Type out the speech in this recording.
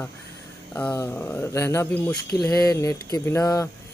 रहना भी मुश्किल है नेट के बिना।